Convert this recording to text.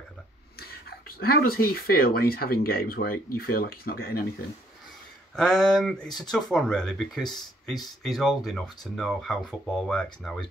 How does he feel when he's having games where you feel like he's not getting anything? It's a tough one really, because he's old enough to know how football works now. He's